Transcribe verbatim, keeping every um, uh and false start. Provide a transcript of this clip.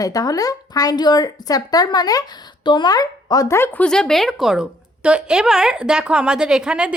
তাহলে find your chapter মানে তোমার অধ্যায় খুঁজে বের করো। তো এবার দেখো, আমাদের এখানে।